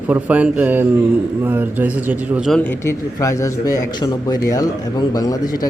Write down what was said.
4 point রয়েছে যেটির ওজন। এটির প্রাইস আসবে 190 রিয়াল এবং বাংলাদেশি টাকা।